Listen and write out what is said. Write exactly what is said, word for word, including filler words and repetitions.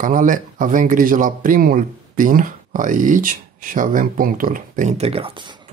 canale. Avem grijă la primul pin aici și avem punctul pe integrat.